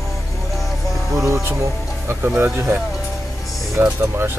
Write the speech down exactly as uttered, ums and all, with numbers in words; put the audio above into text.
E por último, a câmera de ré. Engata a marcha.